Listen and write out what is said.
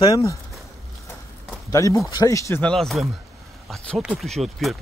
Dalibóg przejście znalazłem. A co to tu się odpierpa?